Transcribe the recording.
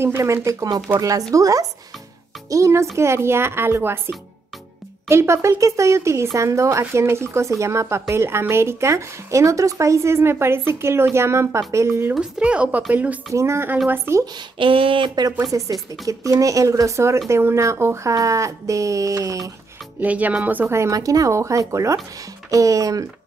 Simplemente como por las dudas, y nos quedaría algo así. El papel que estoy utilizando aquí en México se llama papel América. En otros países me parece que lo llaman papel lustre o papel lustrina, algo así. Pero pues es este, que tiene el grosor de una hoja de... le llamamos hoja de máquina o hoja de color.